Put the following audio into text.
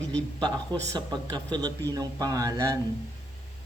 Bilib pa ako sa pagka-Filipinong pangalan.